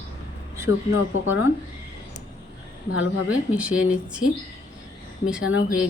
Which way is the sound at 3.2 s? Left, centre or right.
Centre.